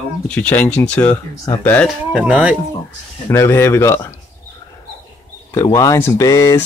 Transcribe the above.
which we change into our bed at night. And over here we got a bit of wine, some beers.